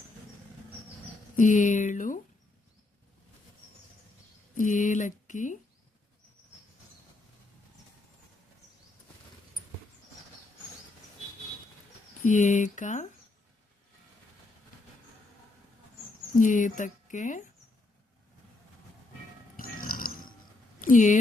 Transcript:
ಏಳು, ಏಲಕ್ಕಿ, ಏಕ, ಏತಕ್ಕೆ.